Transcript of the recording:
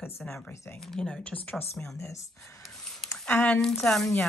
And everything, you know, just trust me on this. And yeah,